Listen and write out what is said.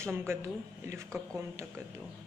Прошлом году или в каком-то году.